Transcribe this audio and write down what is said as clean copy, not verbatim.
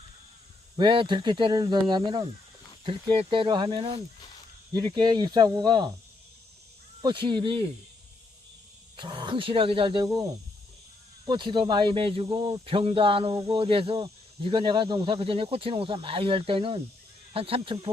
왜 들깨때를 넣냐면은 들깨때로 하면은 이렇게 잎사구가 꽃이 잎이 충실하게 잘 되고 꽃이 더 많이 맺고 병도 안 오고. 그래서 이거 내가 농사 그 전에 꼬치 농사 많이 할 때는 한 3,000포.